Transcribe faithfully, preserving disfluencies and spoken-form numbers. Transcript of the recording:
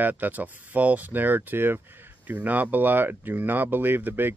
That's a false narrative. Do not believe, do not believe the big